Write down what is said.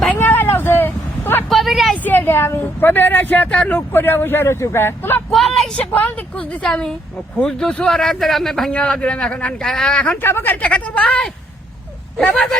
ভেঙে গেল যে তোমার কবে আইছি এটা আমি। কবে এসে তার লোক করিয়া বসে রয়েছু কে? তোমার কল লাগিছে, কোন দিক খুঁজ দিছি আমি। খুঁজ দুসু আর এক জায়গায় আমি ভাঙিয়া দিলাম। এখন এখন কেমন করে টাকা তোর ভাই? কেমন করে?